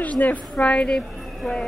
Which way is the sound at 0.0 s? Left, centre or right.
Left.